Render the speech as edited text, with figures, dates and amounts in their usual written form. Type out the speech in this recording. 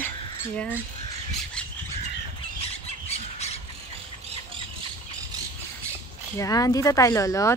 Ayan. Yan, dito tayo, Lolo.